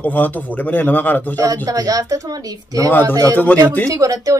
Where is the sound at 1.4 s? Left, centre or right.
Right.